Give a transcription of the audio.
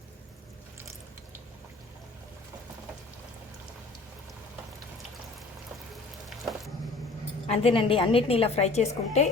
అంతేనండి, అన్నిటిని ఇలా ఫ్రై చేసుకుంటే.